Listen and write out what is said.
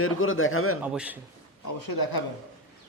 বের করে দেখাবেন? অবশ্যই। অবশ্যই দেখাবেন।